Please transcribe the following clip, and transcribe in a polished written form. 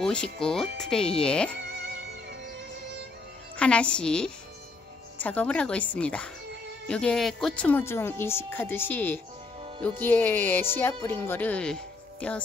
59 트레이에 하나씩 작업을 하고 있습니다. 요게 고추모종 이식하듯이 여기에 씨앗 뿌린 거를 떼어서.